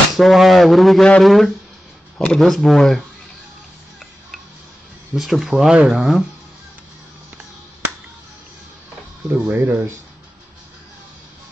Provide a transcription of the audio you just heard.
So high. What do we got here? How about this boy? Mr. Pryor, huh? For the Raiders.